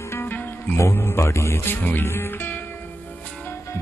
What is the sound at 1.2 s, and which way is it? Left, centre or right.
Speech, left.